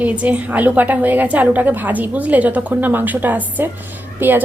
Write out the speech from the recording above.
এই যে আলু কাটা হয়ে গেছে, আলুটাকে ভাজি বুঝলে, যতক্ষণ না মাংসটা আসছে। পেঁয়াজ।